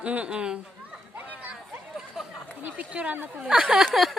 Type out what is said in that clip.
Pinipicturean na tuloy.